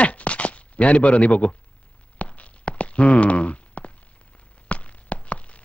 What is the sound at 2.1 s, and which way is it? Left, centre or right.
Walk, left.